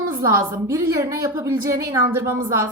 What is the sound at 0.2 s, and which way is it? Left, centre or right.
A woman's voice, right.